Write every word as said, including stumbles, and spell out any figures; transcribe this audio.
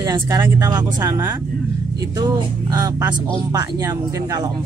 Yang sekarang kita mau ke sana itu eh, pas ompaknya mungkin kalau.